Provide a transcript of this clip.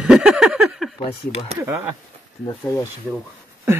Спасибо. Ты настоящий друг.